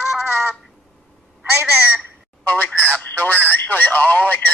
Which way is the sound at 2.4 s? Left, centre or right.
Left.